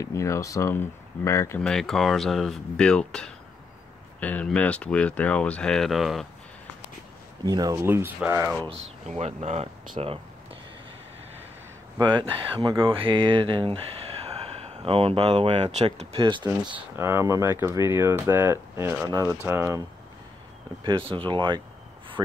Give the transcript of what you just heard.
You know, some American-made cars that have built and messed with, they always had you know, loose valves and whatnot. So, but I'm gonna go ahead and, oh, and by the way, I checked the pistons. I'm gonna make a video of that another time. The pistons are like